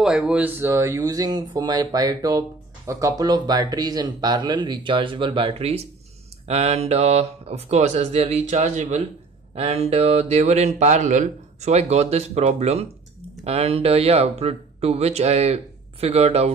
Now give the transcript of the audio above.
I was using for my PiTop a couple of batteries in parallel, rechargeable batteries, and of course as they're rechargeable and they were in parallel, so I got this problem, and to which I figured out.